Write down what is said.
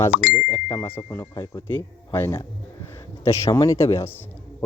মাছগুলো একটা মাছও কোনো ক্ষয়ক্ষতি হয় না। তা সম্মানিত ভিউয়ার্স।